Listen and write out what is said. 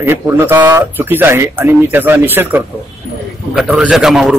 हे पूर्णतः चुकीचं आहे आणि मी त्याचा निषेध करतो. गटाराच्या कामावर.